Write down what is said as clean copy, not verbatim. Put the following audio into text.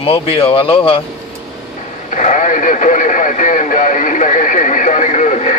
Mobile. Aloha. All right, that's 2510. Like I said, you sounding good.